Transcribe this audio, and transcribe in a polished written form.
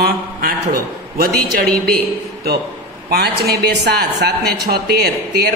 આઠડો, વધી ચડી 2, તો 5 ને 2 7, 7 ને 6 13, 13.